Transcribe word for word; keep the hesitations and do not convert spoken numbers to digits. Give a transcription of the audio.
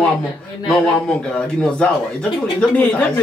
No wamongela lakini no sawa. Itatu itatu. Ni itatu.